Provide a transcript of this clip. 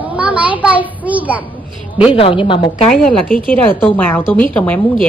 Mom, I buy three them. Biết rồi, nhưng mà một cái á là cái đó là tô màu, tô miết rồi mà em muốn vẽ.